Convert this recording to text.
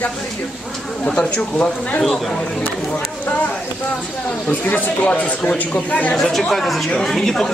Татарчук Олег. Розкажіть ситуацію з Ковальчуком. Зачекайте, зачекайте. Мені.